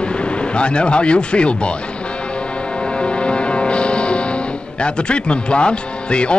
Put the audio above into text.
I know how you feel, boy. At the treatment plant, the